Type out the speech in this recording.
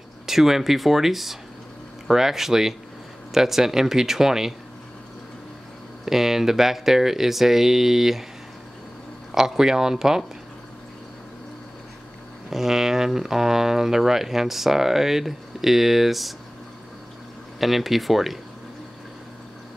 Two MP40s, or actually that's an MP20, and the back there is a Aqueon pump, and on the right hand side is an MP40.